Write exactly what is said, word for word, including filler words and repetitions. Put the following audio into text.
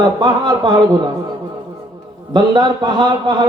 পাহাড় পাহাড় গুনাহ, বান্দার পাহাড় পাহাড়।